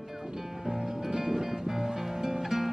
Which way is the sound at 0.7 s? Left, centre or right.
Centre.